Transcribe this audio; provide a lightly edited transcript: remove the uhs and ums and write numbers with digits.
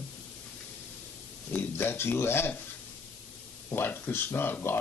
Is that you act what Krishna or God.